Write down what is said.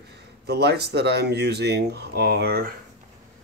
The lights that I'm using are